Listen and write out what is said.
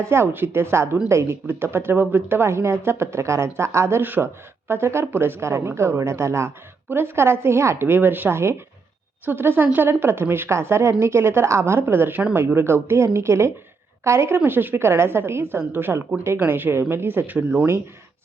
औचित्य साधून दैनिक वृत्तपत्र व वृत्तवाहिन्यांचा पत्रकारांचा आदर्श पत्रकार पुरस्काराने गौरवण्यात आला. पुरस्काराचे हे आठवे वर्ष आहे. सूत्रसंचालन प्रथमेश कासार यांनी केले तर आभार प्रदर्शन मयूर गवते यांनी केले. कार्यक्रम यशस्वी करण्यासाठी संतोष अलकुंटे, गणेश येळमली, सचिन लोणी.